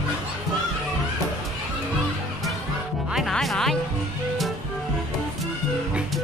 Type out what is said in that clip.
Mỏi mỏi mỏi.